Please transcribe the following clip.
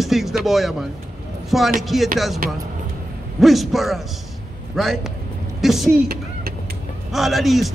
Things, the boy, man. Fornicators, man. Whisperers, right? Deceit. All of these.